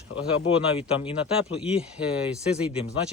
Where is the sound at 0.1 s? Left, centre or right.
Left.